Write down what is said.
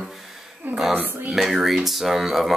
Maybe read some of my